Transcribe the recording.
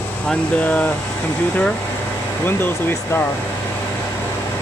And computer, Windows restart.